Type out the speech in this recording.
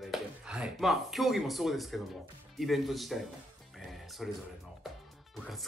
いて、はい。まあ競技もそうですけども、イベント自体も、それぞれの部活。